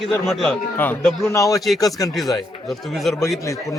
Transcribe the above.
जर म्हटलं, डब्ल्यू नावाची एकच कंट्रीज आहे. जर तुम्ही जर बघितली पूर्ण.